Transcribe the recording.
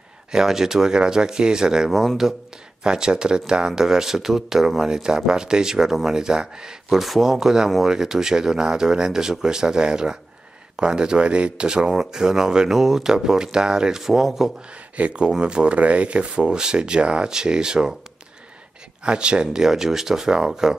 E oggi tu vuoi che la tua Chiesa nel mondo faccia altrettanto verso tutta l'umanità, partecipi all'umanità, quel fuoco d'amore che tu ci hai donato venendo su questa terra. Quando tu hai detto sono venuto a portare il fuoco e come vorrei che fosse già acceso. Accendi oggi questo fuoco.